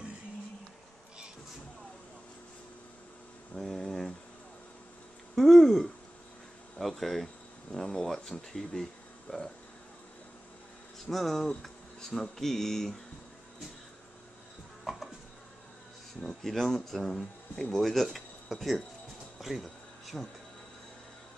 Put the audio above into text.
Man. Woo! Okay, I'm gonna watch some TV. Bye. Smoke. Smokey. Smokey Lonesome. Hey boy, look. Up here. Arriba. Smoke.